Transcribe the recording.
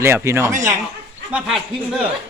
แล้วพี่น้อง ไม่หยังมาผาดพิงเด้อ